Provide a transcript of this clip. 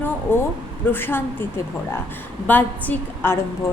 ও প্রশান্তিতে ভরা। বাহ্যিক আড়ম্বর।